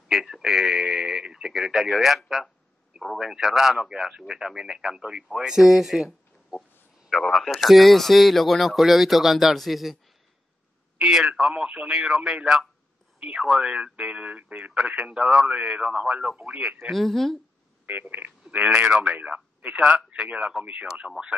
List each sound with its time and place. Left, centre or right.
0.1 s radio: centre
1.2 s a man's voice: centre
11.0 s speech: centre
11.6 s speech: right
11.9 s speech: centre
13.9 s speech: right
14.8 s speech: centre
16.9 s a man's voice: centre
17.8 s speech: right